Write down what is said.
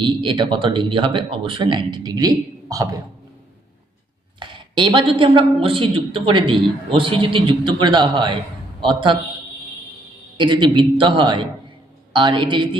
এটা কত ডিগ্রি হবে? অবশ্যই 90 ডিগ্রি হবে। এবার যদি আমরা ওসি যুক্ত করে দিই, ওসি যদি যুক্ত করে দেওয়া হয়, অর্থাৎ এটা যদি বৃত্ত হয় আর এটা যদি